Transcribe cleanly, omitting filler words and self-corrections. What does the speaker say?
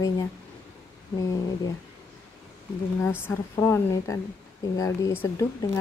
Nih dia bunga saffron nih kan, tinggal diseduh dengan.